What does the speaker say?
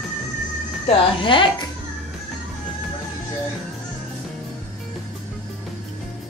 The heck? Frankie J.